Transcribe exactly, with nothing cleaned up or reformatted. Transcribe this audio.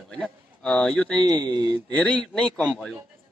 होइन। यो चाहिँ धेरै नै कम भयो।